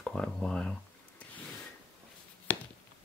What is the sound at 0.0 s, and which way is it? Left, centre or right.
Speech, centre.